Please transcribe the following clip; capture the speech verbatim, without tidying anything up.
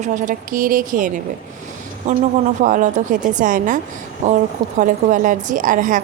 শশাটা কেড়ে খেয়ে নেবে। অন্য কোনো ফল অত খেতে চায় না, ওর খুব ফলে খুব অ্যালার্জি। আর হ্যাঁ।